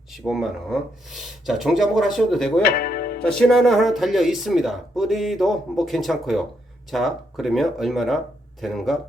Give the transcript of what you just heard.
15만원. 자, 종자목을 하셔도 되고요. 자, 신화는 하나 달려 있습니다. 뿌리도 뭐 괜찮고요. 자, 그러면 얼마나 되는가?